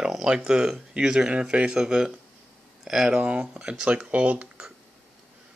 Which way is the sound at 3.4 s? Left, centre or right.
Centre.